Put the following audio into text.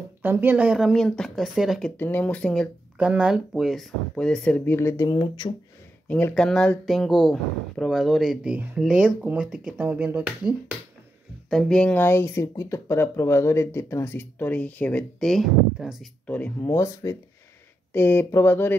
También las herramientas caseras que tenemos en el canal, pues puede servirles de mucho. En el canal tengo probadores de LED como este que estamos viendo aquí. También hay circuitos para probadores de transistores IGBT, transistores MOSFET, probadores.